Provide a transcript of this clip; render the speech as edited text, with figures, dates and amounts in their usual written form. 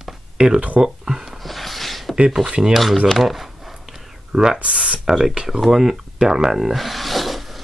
Et le 3. Et pour finir, nous avons Rats avec Ron Perlman.